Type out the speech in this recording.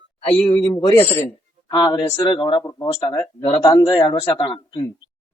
ಈ ನಿಮ್ ಹೋರಿ ಹೆಸರೇನು? ಹಾ, ಅದ್ರ ಹೆಸರು ಗೌರಾಪುರ ಪವರ್ ಸ್ಟಾರ್. ತಂದ 2 ವರ್ಷ ಆತಣ.